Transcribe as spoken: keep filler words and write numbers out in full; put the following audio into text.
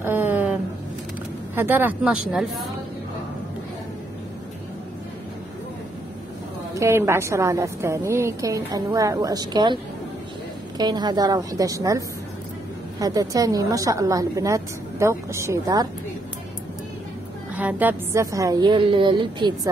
آه هذا راه اثناش ألف. كاين بعشرة آلاف تاني، كاين أنواع وأشكال. كاين هذا راه حداش ألف. هذا تاني ما شاء الله البنات ذوق الشيدار، هذا بزاف هايل للبيتزا.